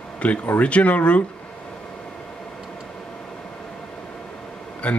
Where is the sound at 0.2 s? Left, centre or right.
Left.